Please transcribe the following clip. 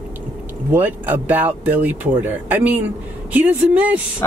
What about Billy Porter? I mean, he doesn't miss.